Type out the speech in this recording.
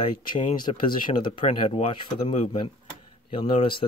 I change the position of the printhead, watch for the movement. You'll notice that